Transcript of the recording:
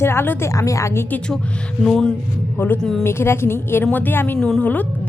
আলুতে আমি আগে কিছু নুন হলুদ মেখে রাখিনি, এর মধ্যে আমি নুন হলুদ।